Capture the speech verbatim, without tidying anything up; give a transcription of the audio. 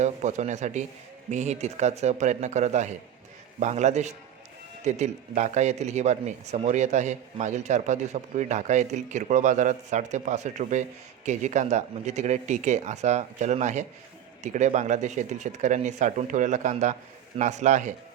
पोहोचवण्यासाठी मीही तितकाच प्रयत्न करत आहे. बांगलादेश तेथील ढाका येथील ही बातमी समोर येत आहे. मागील चार पाच दिवसापूर्वी ढाका येथील किरकोळ बाजारात साठ ते पासष्ट रुपये के जी कांदा, म्हणजे तिकडे टीके असा चलन आहे, तिकडे बांगलादेश येथील शेतकऱ्यांनी साठवून ठेवलेला कांदा नासला आहे.